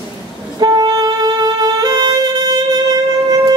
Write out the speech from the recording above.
(no speech)